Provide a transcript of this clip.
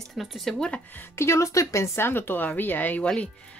No estoy segura. Que yo lo estoy pensando todavía, igual y.